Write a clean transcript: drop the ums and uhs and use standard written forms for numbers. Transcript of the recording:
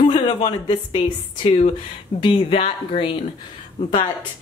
Wouldn't have wanted this space to be that green, but